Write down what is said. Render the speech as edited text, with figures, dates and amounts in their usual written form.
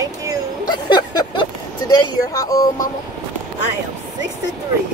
Thank you. Today you're how old, Mama? I am 63.